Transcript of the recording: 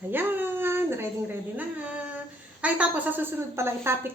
Ayan, ready ready na. Ay, tapos sa susunod pala, itopic.